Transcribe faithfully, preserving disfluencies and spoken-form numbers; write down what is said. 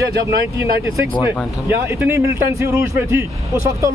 जब nineteen ninety six में यहाँ इतनी मिलिटेंसी उरूज पे थी, उस वक्त तो।